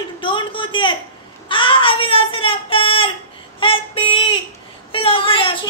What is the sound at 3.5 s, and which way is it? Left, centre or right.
Child singing, centre.